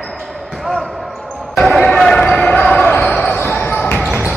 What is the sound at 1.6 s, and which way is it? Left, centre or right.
Basketball bounce, centre.